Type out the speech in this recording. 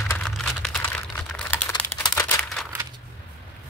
(no speech)